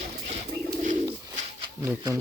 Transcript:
দেখুন।